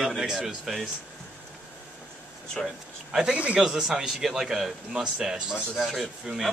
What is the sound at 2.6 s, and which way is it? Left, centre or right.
A man's voice, centre.